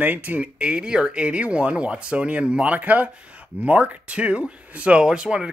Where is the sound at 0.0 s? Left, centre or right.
Right.